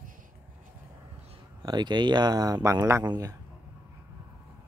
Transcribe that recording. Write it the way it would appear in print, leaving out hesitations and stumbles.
Rồi cái bằng lăng kìa.